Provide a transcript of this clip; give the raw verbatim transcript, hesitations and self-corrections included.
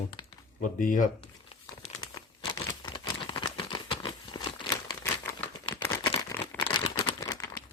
รสดีครับ